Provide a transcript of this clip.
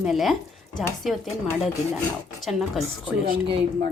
ಮೇಲೆ ಜಾಸ್ತಿ ಹೊತ್ತೇನು ಮಾಡೋದಿಲ್ಲ ನಾವು, ಚೆನ್ನಾಗಿ ಕಲಿಸ್ಕೊಳ್ಳಿ. ಹಂಗೆ ಇದು.